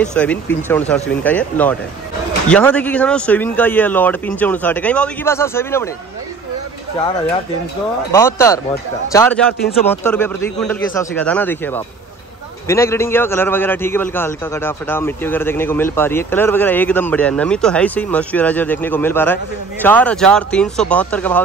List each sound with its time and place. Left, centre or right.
0.0 s speech: centre
8.1 s speech: centre